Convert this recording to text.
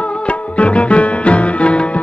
(no speech)